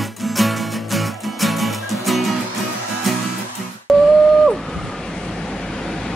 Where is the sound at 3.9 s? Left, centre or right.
Centre.